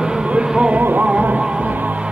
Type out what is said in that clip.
Before I.